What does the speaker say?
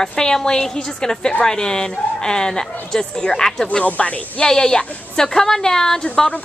A family. He's just gonna fit right in and just be your active little buddy. Yeah. So come on down to the Baldwin.